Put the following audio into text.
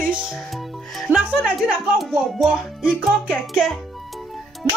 Na so Nigeria come wowo, e come keke. No.